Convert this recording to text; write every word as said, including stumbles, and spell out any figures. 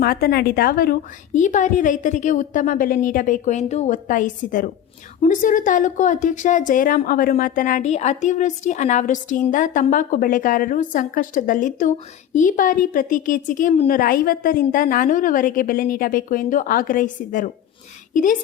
ಮಾತನಾಡಿದ ಅವರು, ಈ ಬಾರಿ ರೈತರಿಗೆ ಉತ್ತಮ ಬೆಲೆ ನೀಡಬೇಕು ಎಂದು ಒತ್ತಾಯಿಸಿದರು. ಹುಣಸೂರು ತಾಲೂಕು ಅಧ್ಯಕ್ಷ ಜಯರಾಮ್ ಅವರು ಮಾತನಾಡಿ, ಅತಿವೃಷ್ಟಿ, ಅನಾವೃಷ್ಟಿಯಿಂದ ತಂಬಾಕು ಬೆಳೆಗಾರರು ಸಂಕಷ್ಟದಲ್ಲಿದ್ದು, ಈ ಬಾರಿ ಪ್ರತಿ ಕೆಜಿಗೆ ಮುನ್ನೂರ ಐವತ್ತರಿಂದ ನಾನೂರವರೆಗೆ ಬೆಲೆ ನೀಡಬೇಕು ಎಂದು ಆಗ್ರಹಿಸಿದರು. ಇದೇ.